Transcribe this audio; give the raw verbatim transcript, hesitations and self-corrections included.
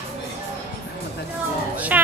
I want that to blow away.